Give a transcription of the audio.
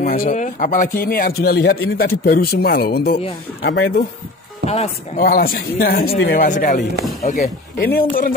Masuk. Apalagi ini Arjuna lihat ini tadi baru semua loh untuk apa itu? Alas kan. Oh, alasnya istimewa sekali. Oke, ini untuk